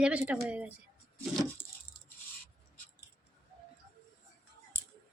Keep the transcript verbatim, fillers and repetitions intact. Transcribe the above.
যাবে, সেটা হয়ে গেছে।